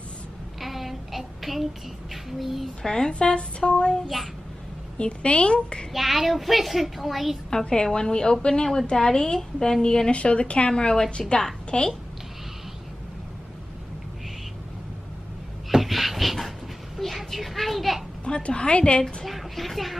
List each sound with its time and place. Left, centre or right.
0.6 s child singing: centre
2.4 s a child's voice: centre
2.8 s a woman's voice: centre
5.9 s a child's voice: centre
7.5 s a woman's voice: centre
15.7 s a sound: centre
17.2 s children playing: centre
18.2 s a woman's voice: left
19.2 s speech: centre